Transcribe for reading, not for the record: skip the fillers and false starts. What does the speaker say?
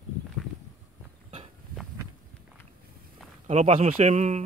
Kalau pas musim